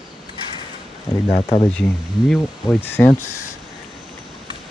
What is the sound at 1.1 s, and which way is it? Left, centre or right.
Speech, left.